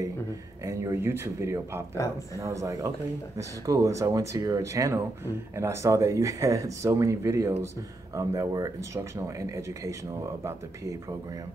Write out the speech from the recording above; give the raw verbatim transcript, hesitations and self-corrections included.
Mm-hmm. And your YouTube video popped up, and I was like, okay, this is cool. And so I went to your channel, Mm-hmm. and I saw that you had so many videos um, that were instructional and educational about the P A program.